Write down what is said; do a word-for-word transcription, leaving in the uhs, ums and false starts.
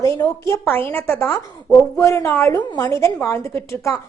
அதை நோக்கிய பயணத்தை தான் ஒவ்வொரு நாளும் மனிதன் வாழ்ந்துகிட்டு இருக்கான்.